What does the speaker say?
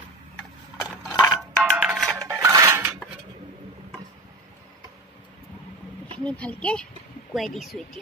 এইখিনি ভালকৈ শুকুৱাই দিছোঁ এতিয়া।